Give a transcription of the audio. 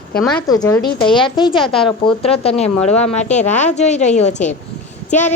કે માં, તું જલ્દી તૈયાર થઈ જા, તારો પૌત્ર તને મળવા માટે રાહ જોઈ રહ્યો છે. જ્યારે